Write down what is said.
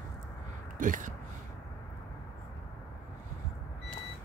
Pyk.